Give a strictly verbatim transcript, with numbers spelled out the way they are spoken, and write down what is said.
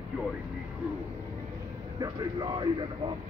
Join me, crew. Step in line and hop.